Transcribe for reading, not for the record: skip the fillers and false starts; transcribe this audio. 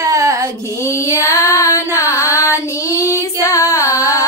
घिया नानी।